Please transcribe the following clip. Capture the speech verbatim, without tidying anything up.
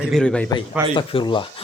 বেরোই ভাই, ভাই, আস্তাগফিরুল্লাহ।